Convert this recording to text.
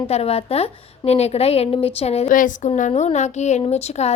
తర్వాత నేను ఇక్కడ ఎండుమిర్చి అనేది వేసుకున్నాను. నాకు ఈ ఎండుమిర్చి కారం.